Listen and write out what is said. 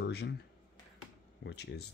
Version, which is